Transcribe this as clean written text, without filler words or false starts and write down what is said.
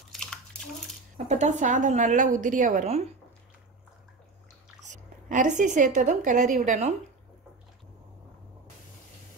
அப்போ தான் சாதம் நல்லா உதிரியாக வரும். அரிசி சேர்த்ததும் கிளறி விடணும்.